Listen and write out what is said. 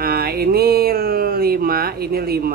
Nah, ini 5, ini 5.